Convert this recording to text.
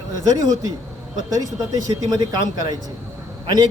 जरी होती पण तरीसुद्धा ते शेतीमध्ये काम करायचे आणि एक.